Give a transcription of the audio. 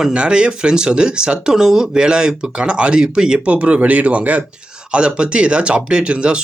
நிறைய ஃப்ரெண்ட்ஸ் வந்து சத்துணவு வேலைவாய்ப்புக்கான அறிவிப்பு எப்போ ப்ரோ வெளியிடுவாங்க, அதை பற்றி ஏதாச்சும் அப்டேட் இருந்தால்.